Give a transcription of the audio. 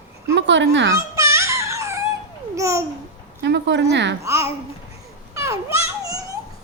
നമ്മ കൊരങ്ങാ, നമ്മ കൊരങ്ങാ.